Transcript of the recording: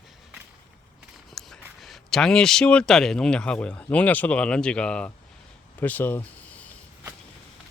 작년 10월 달에 농약하고요. 농약 소독 안 한 지가 벌써.